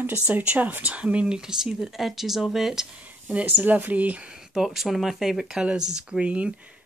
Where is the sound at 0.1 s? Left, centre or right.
Right; by 2.9 s centre.